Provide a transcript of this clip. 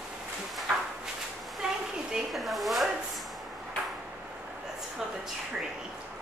Thank you, Deep in the Woods. That's for the tree.